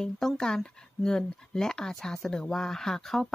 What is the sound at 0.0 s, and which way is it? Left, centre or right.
Speech, centre.